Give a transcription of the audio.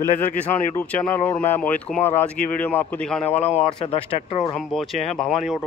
Villager किसान YouTube channel और मैं मोहित कुमार। आज की वीडियो में आपको दिखाने वाला हूँ 8 से 10 ट्रैक्टर और हम पहुँचे हैं भवानी ऑटो।